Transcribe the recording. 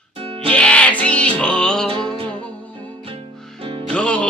Yeah, it's evil. Go.